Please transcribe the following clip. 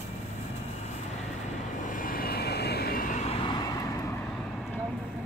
(no speech)